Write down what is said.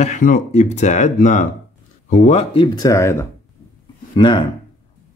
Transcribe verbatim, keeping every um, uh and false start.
نحن ابتعدنا، هو ابتعد. نعم.